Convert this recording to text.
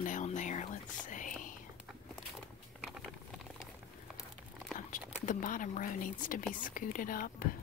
Down there, let's see. The bottom row needs to be scooted up.